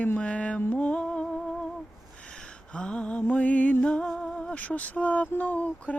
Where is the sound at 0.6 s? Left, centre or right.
Left.